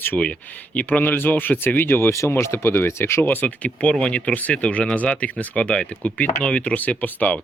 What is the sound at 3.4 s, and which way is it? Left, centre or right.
Speech, left.